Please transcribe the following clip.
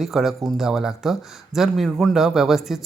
कडक ऊन द्यावं लागतं. जर मिरगुंड व्यवस्थित.